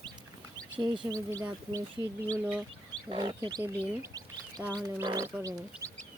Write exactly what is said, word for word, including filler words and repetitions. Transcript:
সেই হিসেবে যদি আপনি ফিডগুলো ওদের খেতে দিন, তাহলে মনে করেন।